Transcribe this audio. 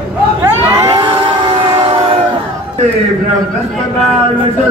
From West Bengal versus.